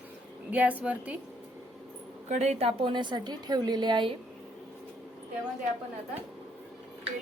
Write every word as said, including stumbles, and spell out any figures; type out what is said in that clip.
गॅसवरती कढई तापवण्यासाठी ठेवलेली आहे. त्यामध्ये आपण आता.